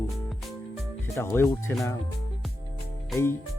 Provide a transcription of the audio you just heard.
সেটা হয়ে উঠছে না। এই।